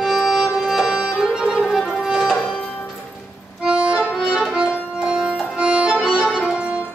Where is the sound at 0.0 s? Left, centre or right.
Centre.